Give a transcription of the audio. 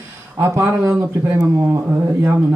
A paralelno pripremamo javnu